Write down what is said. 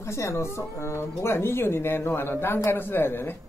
昔僕ら22年の団塊の世代でね。